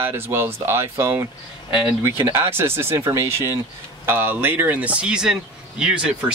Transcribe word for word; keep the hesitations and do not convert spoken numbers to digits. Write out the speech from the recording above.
As well as the iPhone, and we can access this information uh, later in the season, use it for